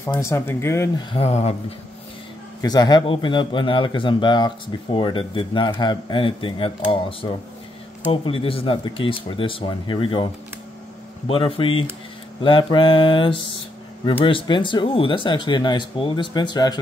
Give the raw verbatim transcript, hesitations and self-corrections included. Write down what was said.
Find something good. Because I have opened up an Alakazam box before that did not have anything at all. So hopefully this is not the case for this one. Here we go. Butterfree, Lapras, Reverse Pinsir. Ooh, that's actually a nice pull. This Pinsir actually